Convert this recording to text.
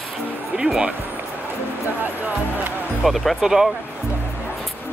What do you want? The hot dog. Oh, the pretzel dog? Pretzel dog, yeah.